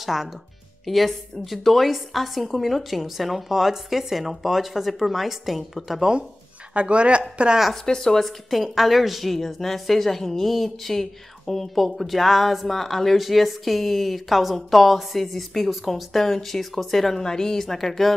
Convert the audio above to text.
E é de 2 a 5 minutinhos, você não pode esquecer, não pode fazer por mais tempo, tá bom? Agora, para as pessoas que têm alergias, né? Seja rinite, um pouco de asma, alergias que causam tosses, espirros constantes, coceira no nariz, na garganta.